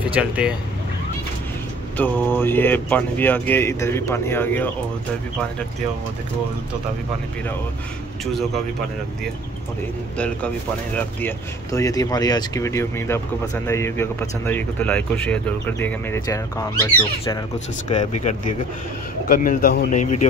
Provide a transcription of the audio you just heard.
फिर चलते हैं। तो ये पानी भी आ गया, इधर भी पानी आ गया और उधर भी पानी रख दिया। और देखो तोता भी पानी पी रहा और चूज़ों का भी पानी रख दिया और इधर का भी पानी रख दिया। तो ये थी हमारी आज की वीडियो, उम्मीद आपको पसंद आई होगी। अगर पसंद आई होगी तो लाइक और शेयर जरूर कर दिएगा। मेरे चैनल खान शौक चैनल को सब्सक्राइब भी कर दिएगा। कल मिलता हूँ नई वीडियो।